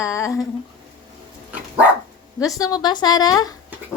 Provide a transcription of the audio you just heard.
Gusto mo ba, Sarah?